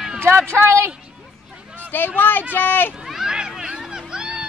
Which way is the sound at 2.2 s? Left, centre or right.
Left.